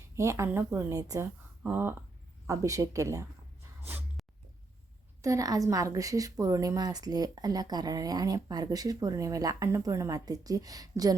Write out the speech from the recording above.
हे अन्नपूर्णेचं अभिषेक केलं. तर आज मार्गशीर्ष पौर्णिमा असल्या कारणाने आणि मार्गशीर्ष पौर्णिमेला अन्नपूर्णा मातेची जन्म.